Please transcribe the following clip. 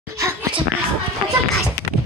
What's up, guys? What's up, guys?